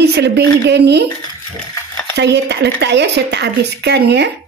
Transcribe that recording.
Selebih dia ni saya tak letak ya, saya tak habiskan ya.